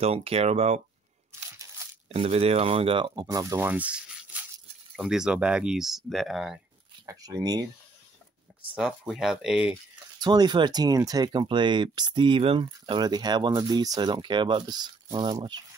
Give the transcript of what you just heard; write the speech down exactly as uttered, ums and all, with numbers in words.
don't care about in the video. I'm only gonna open up the ones from these little baggies that I actually need. Next up, we have a twenty thirteen Take and Play Steven. I already have one of these, so I don't care about this one that much.